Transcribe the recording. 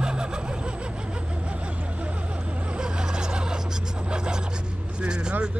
See, another thing.